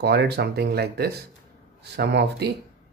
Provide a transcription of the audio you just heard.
Call it something like this, sum of the